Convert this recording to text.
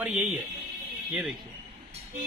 यही है, ये देखिए।